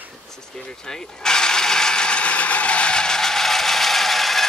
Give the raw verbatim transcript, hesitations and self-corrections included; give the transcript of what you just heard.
Let's just get her tight.